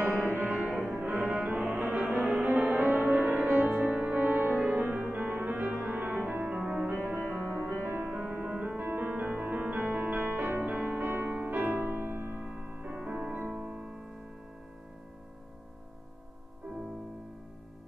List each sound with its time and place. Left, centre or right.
0.0 s music: right
1.6 s music: centre
2.3 s music: right
7.5 s music: right
8.1 s music: centre